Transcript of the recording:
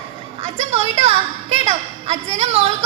അച്ഛൻ പോയിട്ട് വാ കേട്ടോ. അച്ഛനും മോൾക്കും.